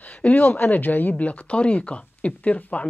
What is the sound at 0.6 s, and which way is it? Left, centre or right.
Speech, left.